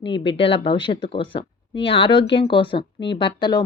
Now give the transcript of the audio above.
నీ బిడ్డల భవిష్యత్తు కోసం, నీ ఆరోగ్యం కోసం, నీ భర్తలో.